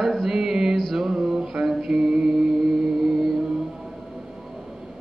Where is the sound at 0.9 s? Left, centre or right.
Centre.